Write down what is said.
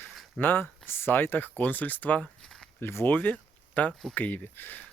На сайтах консульства Львові та у Києві.